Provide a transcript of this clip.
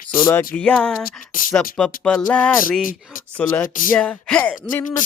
సొలాకియా సప్పప్పలారి సొలాకియా హే నిన్ను.